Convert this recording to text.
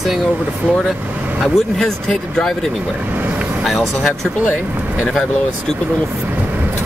Thing over to Florida, I wouldn't hesitate to drive it anywhere. I also have AAA, and if I blow a stupid little